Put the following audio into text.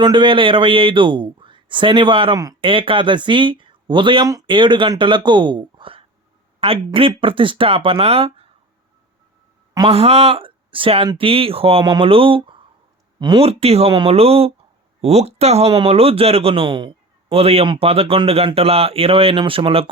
2025 శనివారం ఏకాదశి ఉదయం 7 గంటలకు అగ్ని ప్రతిష్టాపన, మహాశాంతి హోమములు, మూర్తి హోమములు, ఉక్త హోమములు జరుగును. ఉదయం 11 గంటల 20 నిమిషములకు.